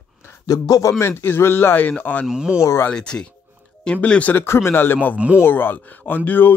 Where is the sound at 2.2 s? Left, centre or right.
Centre.